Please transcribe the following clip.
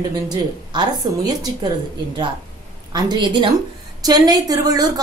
என்று அரசு முயற்சிக்கிறது என்றார். அன்றைய தினம் சென்னை, திருவள்ளூர்,